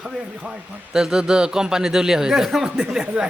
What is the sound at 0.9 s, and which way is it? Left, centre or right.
Speech, centre.